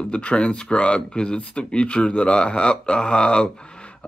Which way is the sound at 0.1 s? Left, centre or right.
Left.